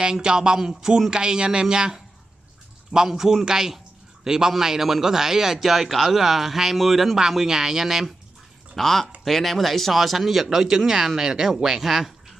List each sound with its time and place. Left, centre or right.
0.0 s a man's voice: centre
8.7 s a man's voice: centre